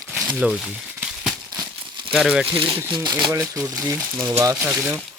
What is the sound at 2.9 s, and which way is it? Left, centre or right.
Speech, right.